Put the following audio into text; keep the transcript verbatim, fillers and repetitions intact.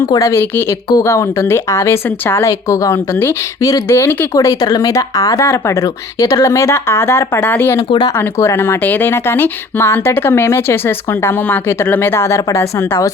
కూడా వీరికి ఎక్కువగా ఉంటుంది. ఆవేశం చాలా ఎక్కువగా ఉంటుంది. వీరు దేనికి కూడా ఇతరుల మీద ఆధారపడరు. ఇతరుల మీద ఆధారపడాలి అని కూడా అనుకోరు అనమాట. ఏదైనా కానీ మా అంతటిగా మేమే చేసేసుకుంటాము, మాకు ఇతరుల మీద ఆధారపడాల్సినంత అవసరం.